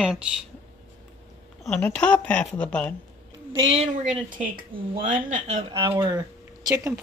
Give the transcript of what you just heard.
On the top half of the bun. Then we're going to take one of our chicken